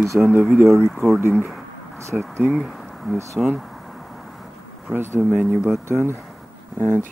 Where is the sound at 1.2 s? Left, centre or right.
Right.